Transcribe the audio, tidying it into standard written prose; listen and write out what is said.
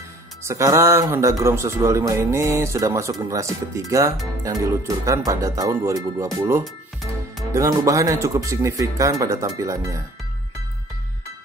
Sekarang Honda Grom 125 ini sudah masuk generasi ketiga yang diluncurkan pada tahun 2020 dengan ubahan yang cukup signifikan pada tampilannya.